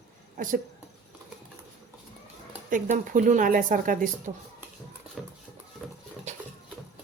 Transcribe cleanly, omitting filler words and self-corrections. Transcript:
असे एकदम फुलून आल्यासारखा दिसतो.